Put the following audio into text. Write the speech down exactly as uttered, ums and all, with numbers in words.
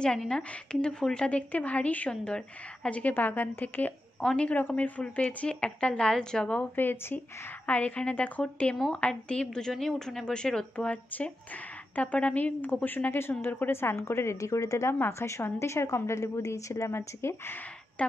জানি না, কিন্তু ফুলটা দেখতে ভারী সুন্দর। আজকে বাগান থেকে অনেক রকমের ফুল পেয়েছি, একটা লাল জবাও পেয়েছি। আর এখানে দেখো টেমো আর দীপ দুজনেই উঠোনে বসে রোদ পোহাচ্ছে। তারপর আমি গোপুসোনাকে সুন্দর করে স্নান করে রেডি করে দিলাম। মাখা সন্দেশ আর কমলা লেবু দিয়েছিলাম আজকে।